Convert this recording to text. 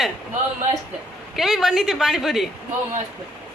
બહુ મસ્ત. કેવી બની હતી પાણીપુરી? બહુ મસ્ત.